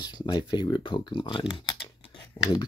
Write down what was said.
My favorite Pokemon. Only